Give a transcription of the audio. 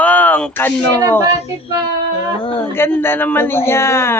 Kano. Bati pa. Ang ganda naman niya.